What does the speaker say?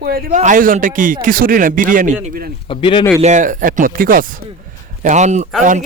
আয়োজনটা কি খিচুড়ি না বিরিয়ানি? বিরিয়ানি হইলে একমত, কি কস? এখন।